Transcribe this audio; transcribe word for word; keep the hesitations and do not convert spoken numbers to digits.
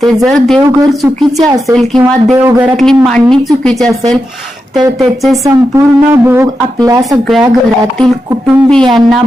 जर देवघर चुकीचे असेल किंवा देवघरातली मांडणी चुकीची असेल तर त्याचे संपूर्ण भोग आपल्या सगळ्या घरातील कुटुंबियांना.